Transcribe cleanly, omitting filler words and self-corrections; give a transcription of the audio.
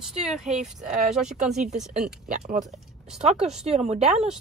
Het stuur heeft, zoals je kan zien, het is een, ja, wat strakker stuur, een moderner.